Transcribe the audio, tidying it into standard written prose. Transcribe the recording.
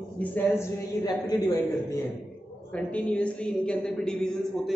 ये सेल्स जो है ये रैपिडली डिवाइड करती हैं, कंटिन्यूअसली इनके अंदर भी डिविजन्स होते।